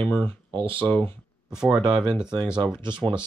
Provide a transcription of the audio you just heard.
Also, before I dive into things, I just want to